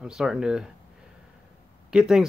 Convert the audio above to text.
I'm starting to get things